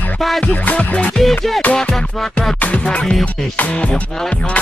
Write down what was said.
Faz o sample DJ, bota na cabeça e deixa.